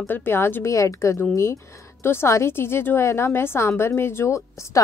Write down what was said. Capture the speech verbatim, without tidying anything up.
पर प्याज भी ऐड कर दूंगी। तो सारी चीज़ें जो है ना मैं सांभर में जो।